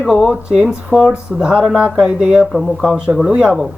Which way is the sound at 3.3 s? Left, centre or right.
Centre.